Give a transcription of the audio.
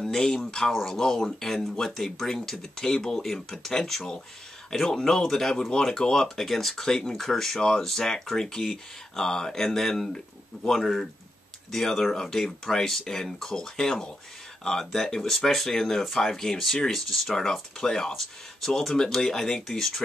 Name power alone and what they bring to the table in potential, I don't know that I would want to go up against Clayton Kershaw, Zack Greinke, and then one or the other of David Price and Cole Hamels. That especially in the 5-game series to start off the playoffs. So ultimately, I think these